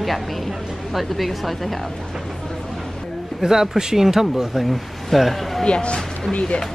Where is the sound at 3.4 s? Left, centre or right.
Centre.